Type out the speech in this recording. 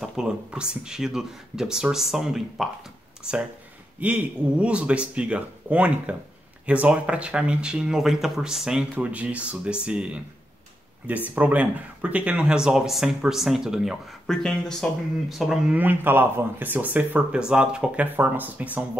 Pulando para o sentido de absorção do impacto, certo? E o uso da espiga cônica resolve praticamente 90% disso, desse problema. Por que que ele não resolve 100%, Daniel? Porque ainda sobra muita alavanca. Se você for pesado, de qualquer forma a suspensão